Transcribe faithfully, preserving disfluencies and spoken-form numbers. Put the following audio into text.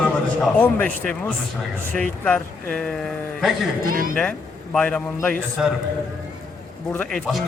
on beş Temmuz Şehitler e, Peki. Günü'nde, bayramındayız. Yeter mi? Burada etkinlik.